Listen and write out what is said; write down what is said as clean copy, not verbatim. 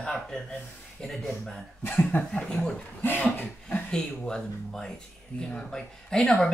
Heart in a dead man. He would. Oh, he was mighty. He was mighty. I never.